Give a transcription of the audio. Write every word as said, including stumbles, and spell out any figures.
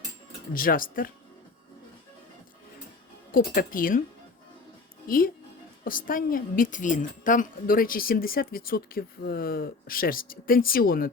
Джастер, Копкапін і остання Бітвін. Там, до речі, сімдесят відсотків шерсть. Тенціони.